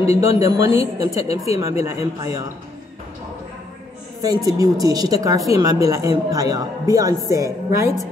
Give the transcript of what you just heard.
They done their money, them take them fame and build an empire. Fenty Beauty, she take her fame and build an empire. Beyonce, right?